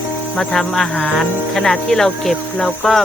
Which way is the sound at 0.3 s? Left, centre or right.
Centre.